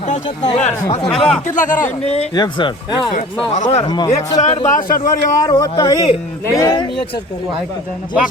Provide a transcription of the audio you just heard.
कितला करा? 61. 61 62 वर व्यवहार होत नाही. मी 61 करू.